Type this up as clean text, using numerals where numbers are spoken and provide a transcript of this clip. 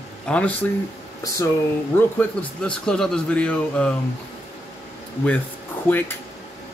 Honestly, so real quick, let's close out this video with quick.